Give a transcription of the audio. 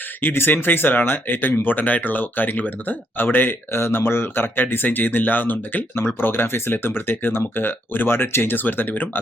ഈ ഡിസൈൻ ഫേസിലാണ് ഏറ്റവും ഇമ്പോർട്ടന്റ് ആയിട്ടുള്ള കാര്യങ്ങൾ വരുന്നത്. അവിടെ നമ്മൾ കറക്റ്റായി ഡിസൈൻ ചെയ്യുന്നില്ല എന്നുണ്ടെങ്കിൽ നമ്മൾ പ്രോഗ്രാം ഫേസിൽ എത്തുമ്പോഴത്തേക്ക് നമുക്ക് ഒരുപാട് ചേഞ്ചസ് വരുത്തേണ്ടി വരും.